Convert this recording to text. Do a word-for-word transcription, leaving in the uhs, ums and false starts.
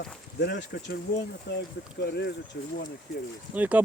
Дерешка червона, так якби така рижа, червона херова. Ну, яка.